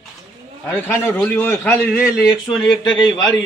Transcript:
હરખાનો ઢોલી હોય ખાલી રે એટલે 101% વાળી.